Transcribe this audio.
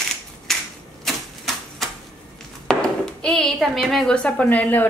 Y también me gusta ponerle